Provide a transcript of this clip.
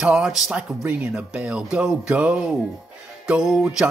Just like a ringing a bell. Go, go, go, Johnny.